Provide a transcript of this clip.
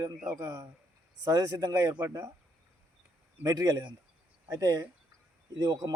ఇదంతా ఒక సహజసిద్ధంగా ఏర్పడ్డ మెటీరియల్ ఇదంతా. అయితే ఇది ఒక.